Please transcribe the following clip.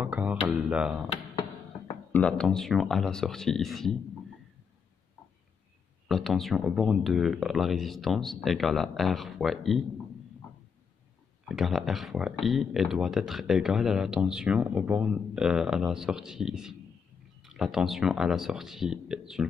Car la tension à la sortie ici, la tension aux bornes de la résistance égale à R fois I, égale à R fois I et doit être égale à la tension aux bornes à la sortie ici. La tension à la sortie est une